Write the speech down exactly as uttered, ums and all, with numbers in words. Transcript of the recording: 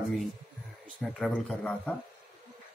आदमी इसमें ट्रेवल कर रहा था।